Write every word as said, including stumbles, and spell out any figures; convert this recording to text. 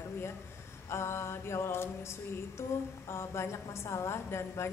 Ya. Uh, di awal-awal menyusui itu uh, banyak masalah dan banyak.